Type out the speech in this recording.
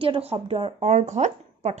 দ্বিতীয়টো শব্দৰ অৰ্ঘত।